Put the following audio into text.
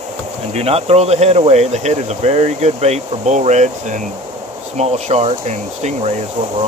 And do not throw the head away. The head is a very good bait for bull reds and small shark and stingray is what we're